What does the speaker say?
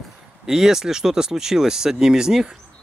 И если что-то случилось с одним из них,